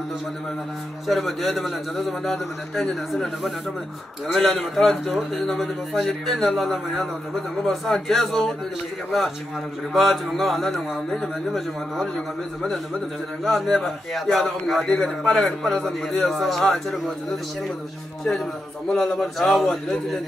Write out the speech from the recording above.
ཤ་ར་བ་དེ་དེ་མ་ལ་ཇ་ད་ས་མ་ན་དེ་མ་ན་ཏན་ཉ་ན་སེ་ན་ན་མ་ན་ཏ་མ་ཡ་ང་ལ་ནི་མ་ཏ་ར་ཏོ་དེ་ན་མ་དེ་མ་སངས་རྒྱས་བསྟན་ན་ལ་ན་མ་ཡང་དང་དེ་མ་དེ་མངོན་པར་སངས་རྒྱས་སོ། དེ་ནི་མ་ཤི་ལ་ང་རིག་པ་ཅི་མ་ང་ལ་ན་ང་མེ་ནི་མ་ནི་མ་ཅི་མ་དོ་ནི་ང་མེ་ཟ་མ་ན་ནི་མ་དེ་མ་ཤི་ལ་ང་མེ་པ་ཡ་ད་ཨོམ་ང་དེ་ག་དེ་པ་ར་ག་དེ་པ་ར་ས་མ་དེ་ཡ་སྭཱ་ཧཱ། ཤ་ར་བ་ཇ་ད་ས་མ་ན་ཤེས་ཀྱི་མ་ཟ་མ་ལ་ལ་བར་བྱའོ། དེ་ལས་དེ་ལས།